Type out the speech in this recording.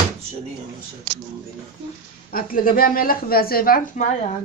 שלי, מה שאת לא מבינה. את לגבי המלח והזה הבנת? מה היה?